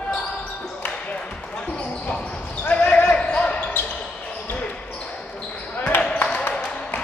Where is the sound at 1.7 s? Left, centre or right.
Left.